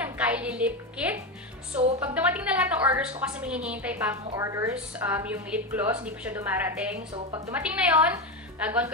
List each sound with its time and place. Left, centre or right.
0.0 s a woman's voice: centre